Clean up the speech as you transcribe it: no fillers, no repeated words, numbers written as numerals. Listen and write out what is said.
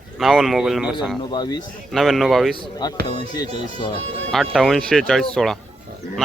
नाव आणि mobile number सांगा. 9922. 9922. 584616. 584616.